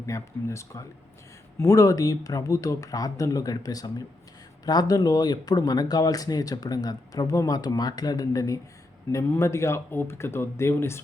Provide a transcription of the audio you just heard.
జ్ఞాపకం చేసుకోవాలి. మూడవది ప్రభుతో ప్రార్థనలో గడిపే సమయం. ప్రార్థనలో ఎప్పుడు మనకు కావాల్సినవి చెప్పడం కాదు, ప్రభు మాతో మాట్లాడండి అని నెమ్మదిగా ఓపికతో దేవుని.